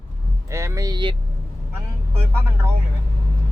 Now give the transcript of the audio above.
แอร์ไม่ยิด มันเปิดปั๊บมันร้องเลยไหม?